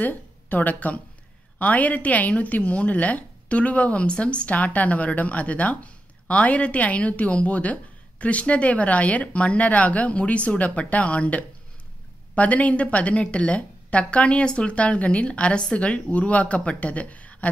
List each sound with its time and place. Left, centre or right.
0.0 s a woman's voice: left